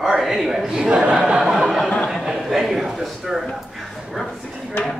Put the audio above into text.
All right, anyway. Then you have to stir it up. We're up to 60 grams.